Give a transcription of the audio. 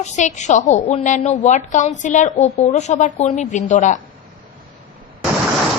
শেখ সহ অন্যান্য ward councillor ও পৌরসভার কর্মীবৃন্দরা।